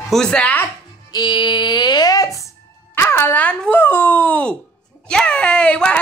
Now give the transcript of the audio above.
Who's that? It's Alan Wu! Yay!